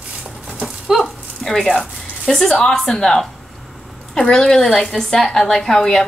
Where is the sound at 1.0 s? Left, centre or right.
Centre.